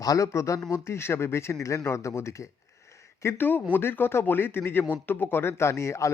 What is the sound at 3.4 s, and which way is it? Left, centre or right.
Speech, left.